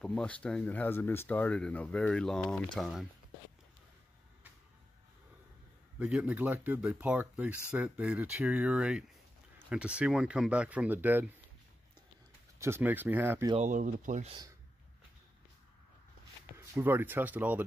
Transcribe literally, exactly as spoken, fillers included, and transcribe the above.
A Mustang that hasn't been started in a very long time. They get neglected, they park, they sit, they deteriorate. And to see one come back from the dead just makes me happy all over the place. We've already tested all the